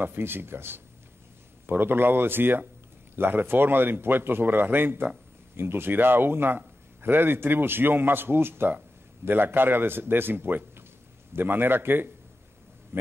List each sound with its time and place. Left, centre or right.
0.0 s speech: right